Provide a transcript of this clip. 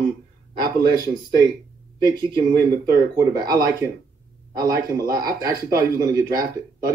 Appalachian State. Think he can win the third quarterback. I like him. I like him a lot. I actually thought he was going to get drafted. Thought